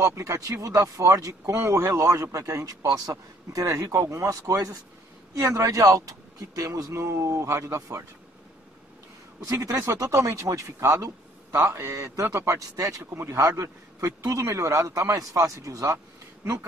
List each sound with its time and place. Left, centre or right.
0.0 s a man's voice: right
1.6 s a man's voice: right
3.1 s a man's voice: right
9.4 s a man's voice: right
11.0 s a sound: right
11.6 s a man's voice: right
13.1 s speech: right
13.4 s a man's voice: right